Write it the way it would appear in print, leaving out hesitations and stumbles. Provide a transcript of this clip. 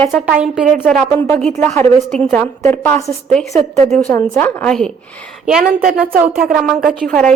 याचा time period जर आपण बघितला हार्वेस्टिंगचा तर 65 ते 70 दिवसांचा आहे. यानंतर ना चौथ्या क्रमांकाची व्हरायटी.